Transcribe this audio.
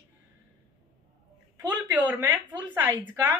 Full pure में, full size का।